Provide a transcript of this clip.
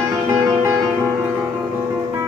(no speech)